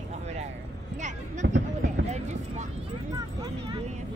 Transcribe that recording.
Over there. Yeah, there's nothing over there. They're just rocks. They're just doing it.